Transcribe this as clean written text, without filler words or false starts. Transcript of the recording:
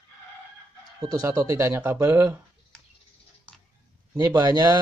Putus atau tidaknya kabel. Ini bahannya